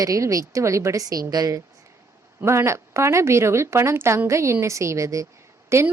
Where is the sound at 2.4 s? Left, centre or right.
Right.